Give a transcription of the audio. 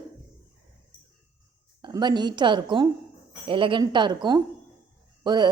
ரொம்ப நீட்டாக இருக்கும், எலகண்ட்டாக இருக்கும். ஒரு.